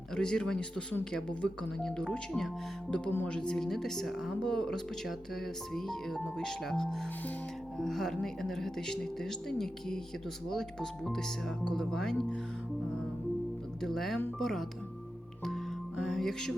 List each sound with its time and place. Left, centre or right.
0.2 s speech: centre
13.8 s speech: centre
16.0 s music: centre